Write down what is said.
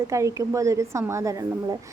കഴിക്കുമ്പോൾ അതൊരു സമാധാനം. നമ്മൾ.